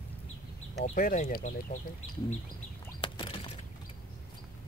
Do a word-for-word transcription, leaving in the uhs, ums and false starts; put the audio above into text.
To phết đây nhỉ, con đấy to phết. Ừ.